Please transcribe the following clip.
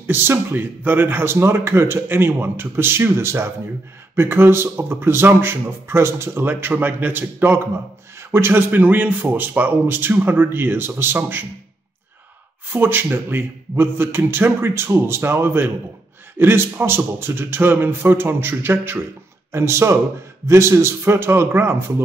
Is simply that it has not occurred to anyone to pursue this avenue because of the presumption of present electromagnetic dogma, which has been reinforced by almost 200 years of assumption. Fortunately, with the contemporary tools now available, it is possible to determine photon trajectory, and so this is fertile ground for